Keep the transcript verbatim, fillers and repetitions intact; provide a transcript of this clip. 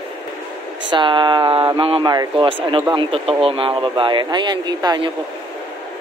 sa mga Marcos. Ano ba ang totoo, mga kababayan? Ayan, kita nyo po.